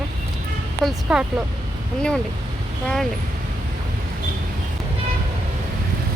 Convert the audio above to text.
పులుసు కాట్లు అన్నీ ఉన్నాయి. బాగుంది.